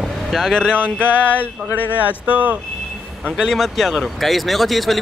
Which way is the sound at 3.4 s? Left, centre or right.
Centre.